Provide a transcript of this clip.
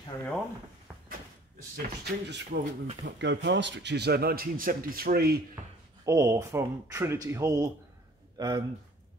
Carry on. This is interesting, just before we go past, which is 1973 ore from Trinity Hall.